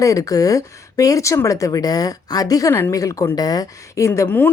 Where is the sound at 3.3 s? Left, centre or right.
Left.